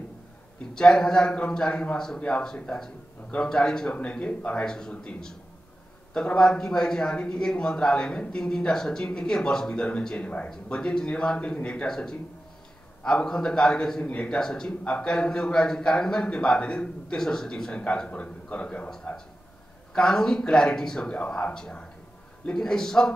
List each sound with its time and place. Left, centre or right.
0.7 s a man's voice: centre
19.9 s a man's voice: centre